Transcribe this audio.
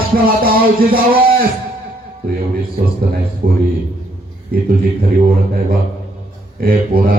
राष्ट्रमाता जिजाऊ आहेस. तू एवढी स्वस्त नाहीस पोरी, ही तुझी खरी ओळख आहे बघ. ए पोरा.